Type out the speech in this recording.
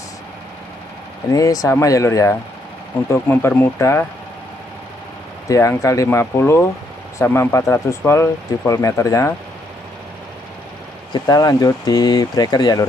Ini sama ya lur ya. Untuk mempermudah di angka 50 sama 400 volt di voltmeternya. Kita lanjut di breaker ya lur.